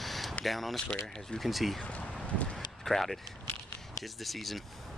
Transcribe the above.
Down on the square, as you can see, crowded. 'Tis the season.